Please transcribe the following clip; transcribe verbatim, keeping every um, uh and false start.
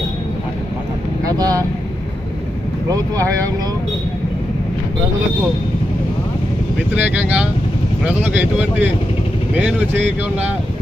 గత ప్రభుత్వ హయాంలో ప్రజలకు వ్యతిరేకంగా, ప్రజలకు ఎటువంటి మేలు చేయకుండా.